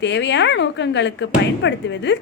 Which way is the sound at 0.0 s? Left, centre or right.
Left.